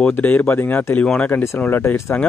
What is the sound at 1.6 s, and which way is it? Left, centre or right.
Speech, left.